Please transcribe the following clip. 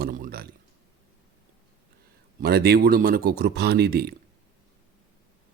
మనం ఉండాలి. మన దేవుడు మనకు కృపానిధి.